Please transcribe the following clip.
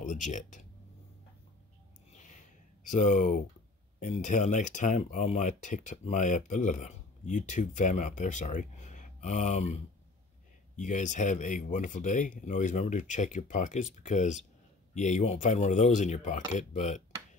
Legit. So until next time, all my TikTok, my YouTube fam out there, sorry. You guys have a wonderful day, and always remember to check your pockets because, yeah, you won't find one of those in your pocket, but